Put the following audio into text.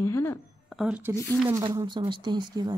है ना। और चलिए ई नंबर हम समझते हैं इसके बारे।